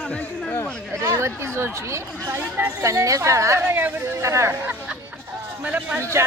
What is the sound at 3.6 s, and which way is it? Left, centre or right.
Speech, right.